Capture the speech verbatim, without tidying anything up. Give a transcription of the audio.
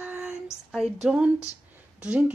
I don't drink.